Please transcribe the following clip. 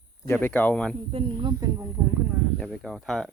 อย่าไปเกามัน มันเป็นเริ่มเป็นวงๆขึ้นมา อย่าไปเกาถ้า